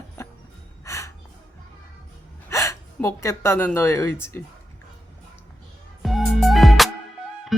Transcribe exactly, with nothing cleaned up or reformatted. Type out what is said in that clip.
먹겠다는 너의 의지.